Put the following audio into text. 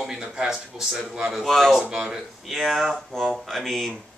Me in the past, people said a lot of things about it. Yeah, well, I mean,